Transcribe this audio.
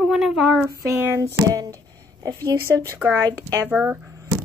One of our fans, and if you subscribed ever,